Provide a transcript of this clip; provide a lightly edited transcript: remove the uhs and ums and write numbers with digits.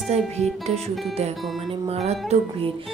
রাস্তায় ভিড়টা শুধু দেখো, মানে মারাত্মক ভিড়।